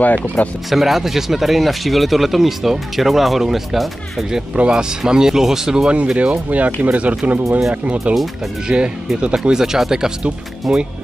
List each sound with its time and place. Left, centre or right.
0.0 s speech: left
0.7 s speech: centre
4.6 s speech: centre
5.9 s speech: right
8.6 s speech: centre